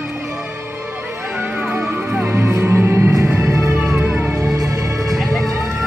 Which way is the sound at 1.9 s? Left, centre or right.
Right.